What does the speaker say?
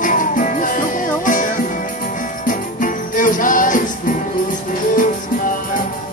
Conseguiu ganhar uma pedra, né? Eu já escuto os teus.